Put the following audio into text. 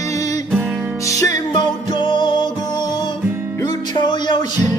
ရှေ့မှောက်တော်ကို ဒူးထောက်ရောက်ရှိ